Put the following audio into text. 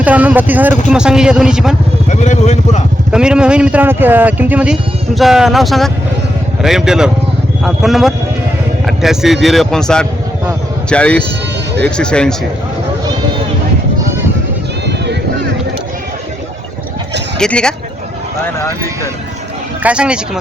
मित्रांनो, 32,000 किंमत सांगितली आहे दोन्हीची पण. कमी रमी होईल पुन्हा. कमी रमी होईल मित्रांनो किमतीमध्ये. तुमचं नाव सांगा. रहीम teller. Phone number? 88059 40186. घेतली का? काय सांगायची किंमत?